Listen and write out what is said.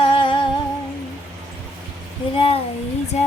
রাই।